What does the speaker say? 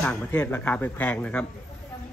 ต่างประเทศราคาแพงๆนะครับ